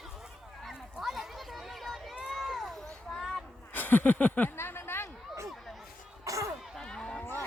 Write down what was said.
โอ้ยเดี๋ยวพี่จะเดินเร็วๆเด้อ ดังดังดัง